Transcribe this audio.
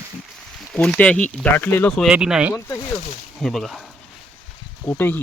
कोणत्याही दाटलेलं सोयाबीन आहे. कोणतंही असो. हे बघा, कुठेही.